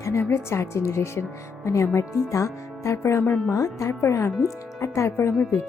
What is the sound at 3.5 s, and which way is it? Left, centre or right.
A woman's voice, left.